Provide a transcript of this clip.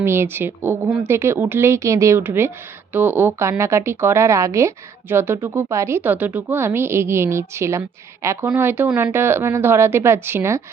ঘুমিয়েছে, ও ঘুম থেকে উঠলেই কেঁদে উঠবে। তো ও কান্নাকাটি করার আগে যতটুকু পারি ততটুকু আমি এগিয়ে নিচ্ছিলাম। এখন হয়তো উনানটা মানে ধরাতে পারছি না।